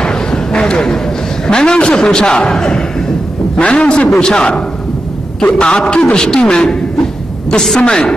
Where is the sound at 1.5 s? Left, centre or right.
Left.